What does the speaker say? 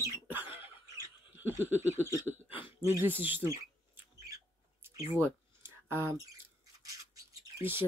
Ну, 10 штук. Вот. А еще.